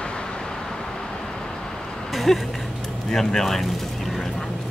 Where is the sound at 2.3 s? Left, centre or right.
Centre.